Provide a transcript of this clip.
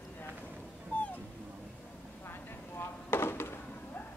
ចេញមក។